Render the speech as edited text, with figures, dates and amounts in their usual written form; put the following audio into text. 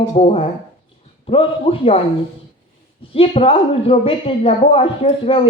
Бога. Про слухняність. Всі прагнуть зробити для Бога щось велике.